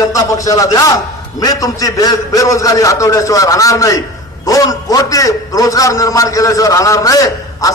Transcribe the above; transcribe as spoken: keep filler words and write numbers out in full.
जनता पक्षाला द्या. मी तुमची बे बेरोजगारी हटवल्याशिवाय राहणार नाही, दोन कोटी रोजगार निर्माण केल्याशिवाय राहणार नाही.